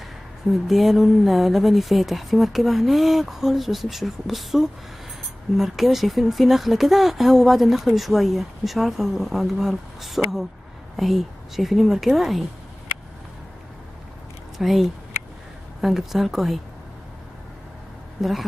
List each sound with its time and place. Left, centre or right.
0.5 s speech: centre
14.6 s speech: centre